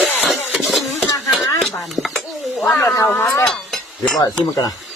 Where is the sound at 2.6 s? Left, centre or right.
Left.